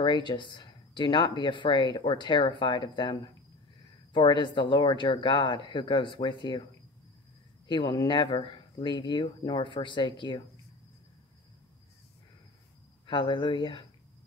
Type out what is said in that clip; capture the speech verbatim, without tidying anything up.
Courageous. Do not be afraid or terrified of them, for it is the Lord your God who goes with you. He will never leave you nor forsake you. Hallelujah.